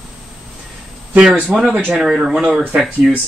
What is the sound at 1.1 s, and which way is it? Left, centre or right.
Speech, right.